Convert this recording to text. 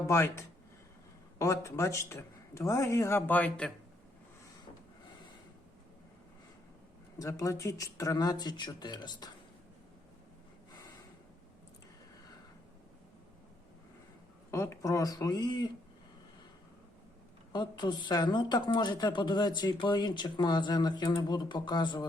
Гігабайт. От, бачите, 2 гігабайти. Заплатіть 13 400. От прошу і от усе. Ну так можете подивитися і по інших магазинах, я не буду показувати.